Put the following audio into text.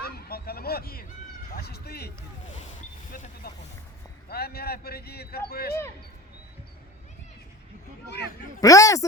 Калимон! Бачиш, стоїть. Що ти туди ходиш? Дай мірай впереді, Карпиш. Пресинг!